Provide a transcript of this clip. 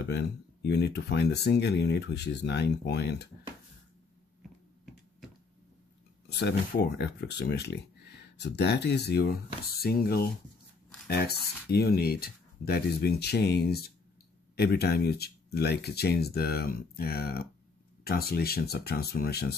You need to find the single unit, which is 9.74 approximately. So that is your single X unit that is being changed every time you change the translations or transformations.